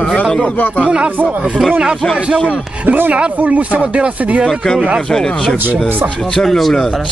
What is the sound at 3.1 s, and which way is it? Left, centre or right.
Speech, right.